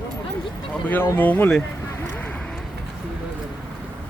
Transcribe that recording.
Baka biglang umungol eh.